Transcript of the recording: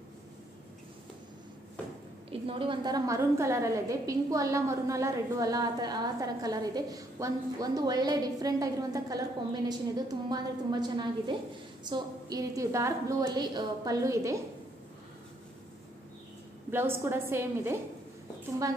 ಇದು ನೋಡಿ, ಒಂಥರ ಮರೂನ್ ಕಲರಲ್ಲಿದೆ. ಪಿಂಕು ಅಲ್ಲ, ಮರೂನ್ ಅಲ್ಲ, ರೆಡ್ಡು ಅಲ್ಲ, ಆ ಥರ ಕಲರ್ ಇದೆ. ಒಂದು ಒಳ್ಳೆ ಡಿಫ್ರೆಂಟ್ ಆಗಿರುವಂಥ ಕಲರ್ ಕಾಂಬಿನೇಷನ್ ಇದು. ತುಂಬ ಅಂದರೆ ತುಂಬ ಚೆನ್ನಾಗಿದೆ. ಸೊ ಈ ರೀತಿ ಡಾರ್ಕ್ ಬ್ಲೂ ಅಲ್ಲಿ ಪಲ್ಲು ಇದೆ. ಬ್ಲೌಸ್ ಕೂಡ ಸೇಮ್ ಇದೆ. ತುಂಬ.